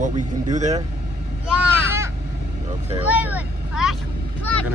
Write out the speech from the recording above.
What we can do there? Yeah. Okay. We're gonna